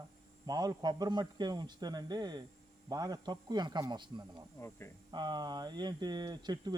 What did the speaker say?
మామూలు కొబ్బరి మట్టికే ఉంచితేనండి బాగా తక్కువ ఇన్కమ్ వస్తుందండి మాకు. ఓకే. ఏంటి చెట్టు.